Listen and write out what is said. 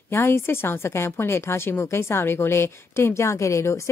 ယာယီစစ်ရှောင်စခန်းဖွင့်လှစ်ထားရှိမှုကိစ္စတွေကိုလည်း တင်ပြခဲ့တယ်လို့